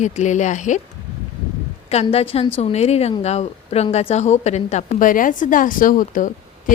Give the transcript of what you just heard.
घेतलेले आहेत. कांदा छान सोनेरी रंगाचा होईपर्यंत बऱ्याचदा असं होतं.